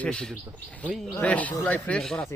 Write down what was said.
শেষ। ফ্রেশ, পুরাই ফ্রেশ।